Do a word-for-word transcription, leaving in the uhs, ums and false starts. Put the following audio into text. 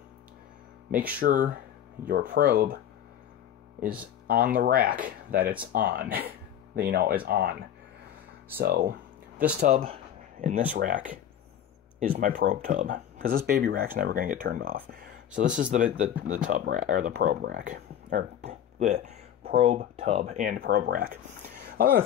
Make sure your probe is on the rack that it's on, you know, is on. So this tub in this rack is my probe tub, because this baby rack's never gonna get turned off. So this is the, the, the tub rack, or the probe rack, or the probe tub and probe rack. Other